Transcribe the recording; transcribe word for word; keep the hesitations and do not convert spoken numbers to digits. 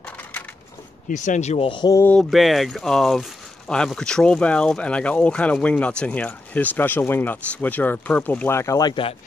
He sends you a whole bag of, I have a control valve and I got all kind of wing nuts in here. His special wing nuts, which are purple, black. I like that.